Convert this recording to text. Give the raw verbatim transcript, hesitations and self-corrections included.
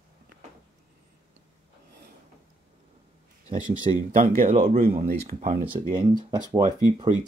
So as you can see, you don't get a lot of room on these components at the end. That's why if you pre